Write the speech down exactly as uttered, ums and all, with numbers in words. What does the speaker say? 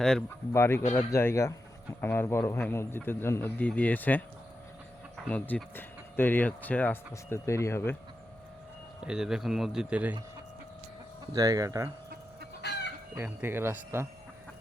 এর বাড়ি করার জায়গা আমার বড় ভাই মসজিদের জন্য দিয়ে দিয়েছে। মসজিদ তৈরি হচ্ছে, আস্তে আস্তে তৈরি হবে। এই যে দেখুন মসজিদের এই জায়গাটা, এখান থেকে রাস্তা।